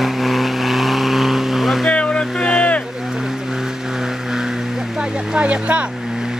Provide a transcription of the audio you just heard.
¡Volante, volante! Ya está, ya está, ya está.